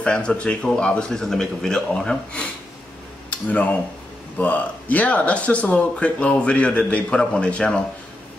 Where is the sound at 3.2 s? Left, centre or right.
Centre.